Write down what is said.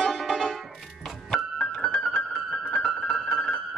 (no speech)